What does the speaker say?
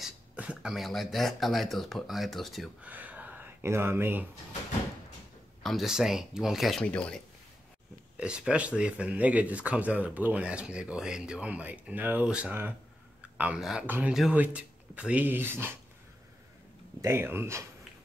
I mean, I like that. I like those two. You know what I mean? I'm just saying, you won't catch me doing it. Especially if a nigga just comes out of the blue and asks me to go ahead and do it. I'm like, no, son. I'm not gonna do it. Please. Damn.